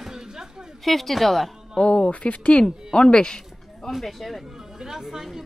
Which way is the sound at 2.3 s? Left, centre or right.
Left.